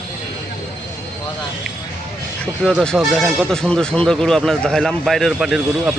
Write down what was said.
সুপ্রিয় দর্শক, দেখেন কত সুন্দর সুন্দর গরু আপনাদের দেখাইলাম, বাইরের পাটির গরু।